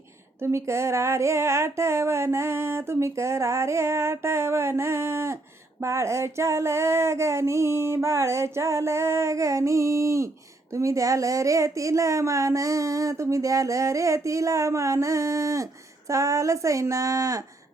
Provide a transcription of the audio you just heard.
तुम्ही करा रे आठवण, तुम्ही करा रे आठवण, बाळच्या लगनी, बाळच्या लगनी. तुम्ही द्याल रे तिला मान, तुम्ही द्याल रे तिला मान. चाल सैना.